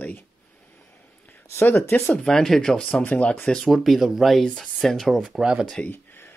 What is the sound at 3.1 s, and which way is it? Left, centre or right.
Speech, left.